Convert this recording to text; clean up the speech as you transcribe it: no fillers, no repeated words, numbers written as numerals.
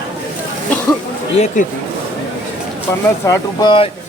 एक 50-60 रुपये.